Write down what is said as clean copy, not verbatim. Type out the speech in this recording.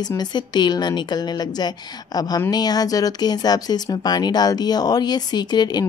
इसमें से तेल ना निकलने लग जाए। अब हमने यहाँ ज़रूरत के हिसाब से इसमें पानी डाल दिया और ये सीक्रेट।